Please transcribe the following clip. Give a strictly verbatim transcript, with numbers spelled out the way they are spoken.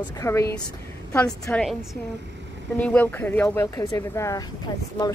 Curries. Plans to turn it into the new Wilko, the old Wilko's over there. Plans to demolish.